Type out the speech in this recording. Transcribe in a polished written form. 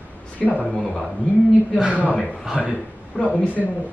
好きな食べ物がニンニク屋のラーメン。はい。これはお店の。